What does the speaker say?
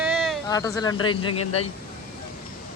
Auto cylinder engine کہندا جی۔